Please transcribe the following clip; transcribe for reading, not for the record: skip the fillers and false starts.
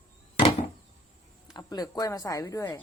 เอาเปลือกกล้วยมาใส่ไว้ด้วย